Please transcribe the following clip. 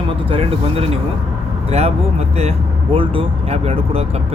ಮತ್ತು ಥೈಲ್ಯಾಂಡಿಗೆ ಬಂದರೆ ನೀವು ಗ್ರ್ಯಾಬು ಮತ್ತು ಬೋಲ್ಟು ಆ್ಯಪ್ ಎರಡು ಕೂಡ ಕಂಪೇರ್.